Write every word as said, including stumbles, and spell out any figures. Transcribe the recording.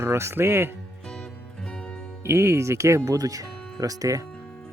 Росли і з яких будуть рости.